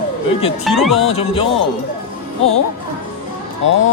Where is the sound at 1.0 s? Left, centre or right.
Centre.